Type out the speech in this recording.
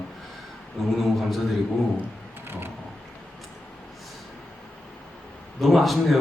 너무너무 감사드리고 너무 아쉽네요.